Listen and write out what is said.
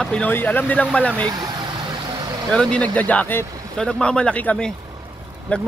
Pinoy, alam nilang malamig, pero hindi nagja-jacket. So nagmamalaki kami.